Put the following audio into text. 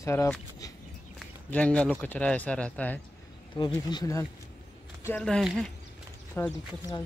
सारा जंगल और कचरा ऐसा रहता है। तो अभी हम फिलहाल चल रहे हैं, थोड़ा दिक्कत है।